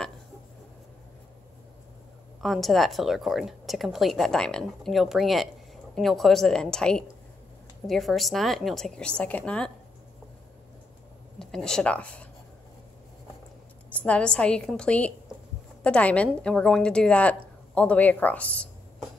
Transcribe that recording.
Onto that filler cord to complete that diamond. And you'll bring it and you'll close it in tight with your first knot, and you'll take your second knot and finish it off. So that is how you complete the diamond, and we're going to do that all the way across.